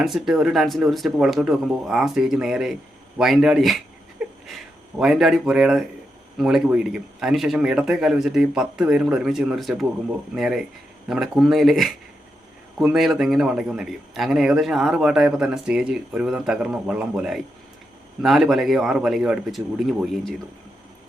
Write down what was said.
ഡാൻസിട്ട് ഒരു ഡാൻസിന്റെ ഒരു സ്റ്റെപ്പ് വലത്തോട്ട് വെക്കുമ്പോൾ ആ സ്റ്റേജ് നേരെ വയന്റാടി പുരയുടെ മൂലയ്ക്ക് പോയി ഇടിക്കും. അതിനുശേഷം ഇടത്തെ കാല് വെച്ചിട്ട് ഈ 10 പേരും കൂടെ ഒരുമിച്ച് നിന്നൊരു സ്റ്റെപ്പ് വെക്കുമ്പോൾ നേരെ നമ്മുടെ കുന്നയിലെ തെങ്ങിന്റെ മണ്ടയ്ക്ക് വന്നിടിക്കും. അങ്ങനെ ഏകദേശം 6 പാട്ടായപ്പോൾ തന്നെ സ്റ്റേജ് ഒരുവിധം തകർന്നു വള്ളം പോലെ ആയി. 4 പലകയോ 6 പലകയോ അടുപ്പിച്ച് ഒടിഞ്ഞു പോവുകയും ചെയ്തു.